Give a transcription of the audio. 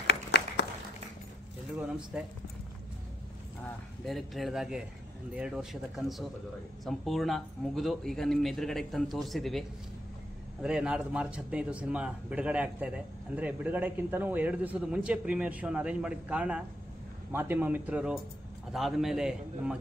ಎಲ್ರಿಗೂ ನಮಸ್ತೆ. ಡೈರೆಕ್ಟರ್ ಹೇಳಿದಾಗೆ ಒಂದು 2 ವರ್ಷದ ಕನಸು ಸಂಪೂರ್ಣ ಮುಗಿದು ಈಗ ನಿಮ್ಮ ಎದುರುಗಡೆಗೆ ತಂದು ತೋರಿಸಿದ್ದೀವಿ. ಅಂದರೆ ನಾಡ್ದು ಮಾರ್ಚ್ 15 ಸಿನಿಮಾ ಬಿಡುಗಡೆ ಆಗ್ತಾಯಿದೆ. ಅಂದರೆ ಬಿಡುಗಡೆಕ್ಕಿಂತನೂ 2 ದಿವಸದ ಮುಂಚೆ ಪ್ರೀಮಿಯರ್ ಶೋನ ಅರೇಂಜ್ ಮಾಡಿದ ಕಾರಣ ಮಾಧ್ಯಮ ಮಿತ್ರರು, ಅದಾದ ಮೇಲೆ ನಮ್ಮ.